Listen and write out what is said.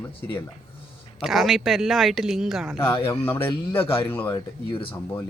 ശരിയല്ല. കാരണം ഇപ്പം എല്ലാം ആയിട്ട് ലിങ്ക് ആണല്ലോ. നമ്മുടെ എല്ലാ കാര്യങ്ങളുമായിട്ട് ഈ ഒരു സംഭവം.